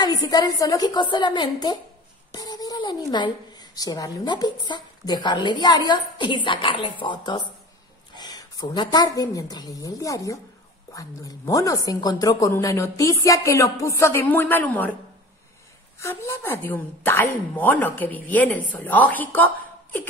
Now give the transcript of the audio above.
A visitar el zoológico solamente para ver al animal, llevarle una pizza, dejarle diarios y sacarle fotos. Fue una tarde, mientras leía el diario, cuando el mono se encontró con una noticia que lo puso de muy mal humor. Hablaba de un tal mono que vivía en el zoológico y